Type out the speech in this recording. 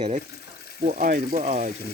Gerek. Bu aynı bu ağacımız.